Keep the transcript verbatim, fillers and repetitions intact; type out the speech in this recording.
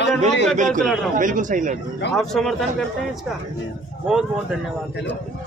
बिल्कुल बिल्कुल बिल्कुल सही लड़ रहे हैं। आप समर्थन करते हैं इसका? बहुत बहुत धन्यवाद।